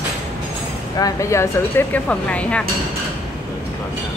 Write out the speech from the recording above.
Rồi bây giờ xử tiếp cái phần này ha.